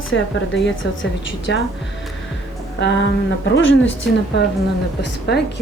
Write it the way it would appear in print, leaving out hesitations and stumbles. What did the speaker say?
Передається оце відчуття напруженості, напевно, небезпеки.